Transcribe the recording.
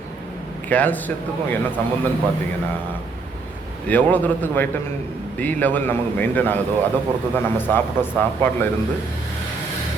கால்சியத்துக்கும் என்ன சம்மந்தம்னு பார்த்தீங்கன்னா, எவ்வளோ தூரத்துக்கு vitamin D level நமக்கு மெயின்டைன் ஆகுதோ அதை பொறுத்து தான் நம்ம சாப்பிட்ற சாப்பாட்டில் இருந்து.